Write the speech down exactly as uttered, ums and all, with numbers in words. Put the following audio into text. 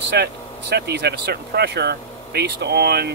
Set, set these at a certain pressure based on